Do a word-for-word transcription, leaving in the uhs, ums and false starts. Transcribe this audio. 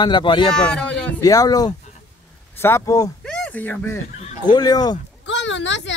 Sandra, para para Diablo, Sapo, Sí, hombre. Julio. ¿Cómo no se